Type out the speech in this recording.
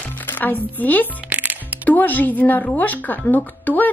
А здесь тоже единорожка, но кто